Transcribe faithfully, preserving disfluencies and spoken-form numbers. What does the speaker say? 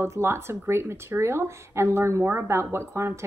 Lots of great material and learn more about what quantum